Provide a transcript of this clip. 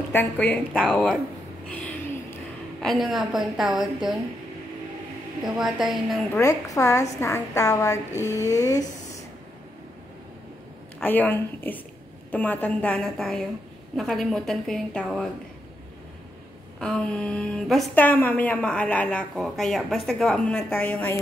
Nakalimutan ko yung tawag. Ano nga ba ang tawag dun? Gawa tayo ng breakfast na ang tawag is, ayun, is tumatanda na tayo. Nakalimutan ko yung tawag. Basta mamaya maalala ko. Kaya basta gawa muna tayo ngayon.